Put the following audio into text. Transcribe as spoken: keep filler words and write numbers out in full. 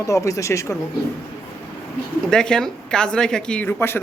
মতো অফিস তো শেষ করবো। দেখেন কাজ রাইখা কি রূপার সাথে।